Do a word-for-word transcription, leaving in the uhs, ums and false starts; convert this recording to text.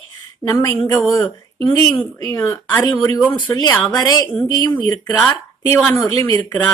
நம்ம இங்க இங்கேயும் அருள் புரிவோம் சொல்லி அவரே இங்கேயும் இருக்கிறார், தீவானூர்லயும் இருக்கிறார்.